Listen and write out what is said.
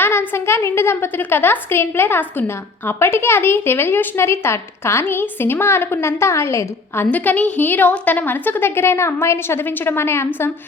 అంశంగా నిండు దంపతులు కథ, స్క్రీన్ ప్లే రాసుకున్నా. అప్పటికే అది రెవల్యూషనరీ థాట్. కానీ సినిమా అనుకున్నంత ఆడలేదు. అందుకని హీరో తన మనసుకు దగ్గరైన అమ్మాయిని చదివించడం అనే అంశం.